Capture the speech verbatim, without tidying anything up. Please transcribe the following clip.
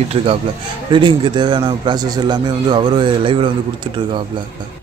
இருக்காப்புல. ப்ரீடிங்க்கு தேவையான ப்ராசஸ் எல்லாமே வந்து அவரும் லைவில் வந்து கொடுத்துட்ருக்காப்புல.